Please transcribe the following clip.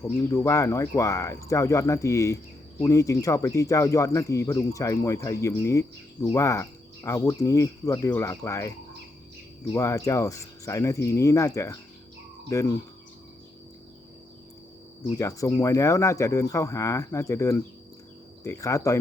ผมดูว่าน้อยกว่าเจ้ายอดนาทีผู้นี้จึงชอบไปที่เจ้ายอดนาทีพดุงชัยมวยไทยยิมนี้ ดูว่าอาวุธนี้รวดเร็วหลากหลาย ดูว่าเจ้าสายนาทีนี้น่าจะ เดิน ดูจากทรงมวยแล้วน่าจะเดินเข้าหา น่าจะเดิน เตะขาต่อย